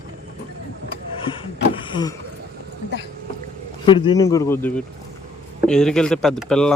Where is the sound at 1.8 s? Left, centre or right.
Centre.